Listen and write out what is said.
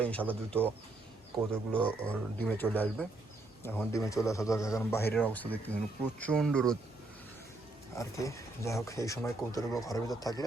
ইনশাল্লাহ দ্রুত কবুতরগুলো ডিমে চলে আসবে। এখন ডিমে চলে আসা দরকার, কারণ বাইরের অবস্থা দেখতে প্রচণ্ড রোদ আর কি। যাই হোক, এই সময় কবুতরগুলো ঘরের ভিতর থাকলে।